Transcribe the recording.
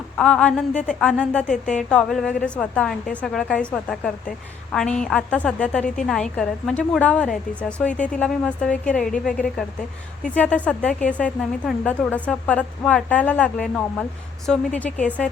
आनंदात येते, टॉवेल वगैरे स्वतः आणते, सगळं काही स्वतः करते. आणि आत्ता सध्या तरी ती नाही करत, म्हणजे मुडावर आहे तिच्या. सो इथे तिला मी मस्तपैकी रेडी वगैरे करते. तिचे आता सध्या केस आहेत ना, मी थंड थोडंसं परत वाटायला लागले नॉर्मल. सो मी तिचे केस आहेत.